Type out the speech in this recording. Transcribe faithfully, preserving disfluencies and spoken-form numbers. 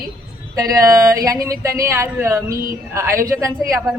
तर अ, या निमित्ताने आज अ, मी आयोजकांचाही आभार.